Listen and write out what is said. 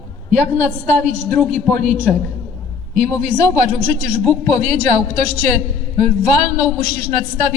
Jak nadstawić drugi policzek. I mówi, zobacz, bo przecież Bóg powiedział, ktoś cię walnął, musisz nadstawić.